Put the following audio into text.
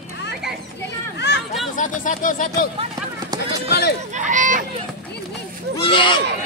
Satu, satu, satu, satu. Kasih balik. Bunyi.